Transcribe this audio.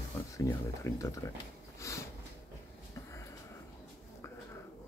Al segnale 33.